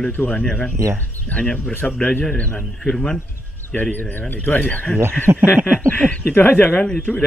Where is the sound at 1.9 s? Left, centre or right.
Centre.